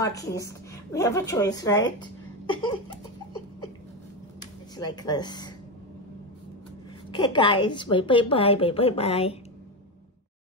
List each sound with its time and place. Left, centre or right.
0.0 s a woman's voice: centre
4.7 s a woman's voice: centre
7.1 s a woman's voice: centre